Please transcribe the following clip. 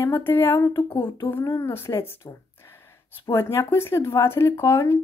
Нематериалното културно наследство. Според някои изследователи корените.